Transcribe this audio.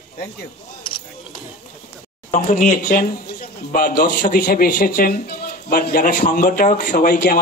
Thank you. অংশ নিয়েছেন বা দর্শক হিসেবে এসেছেন বা যারা সংগঠক, সবাইকে।